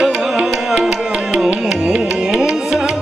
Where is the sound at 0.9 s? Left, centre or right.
Right.